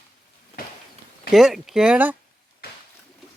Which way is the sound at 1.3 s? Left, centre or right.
Centre.